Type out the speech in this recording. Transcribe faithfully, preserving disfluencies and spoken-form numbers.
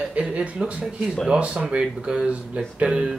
It, it looks like he's But- lost some weight because like till.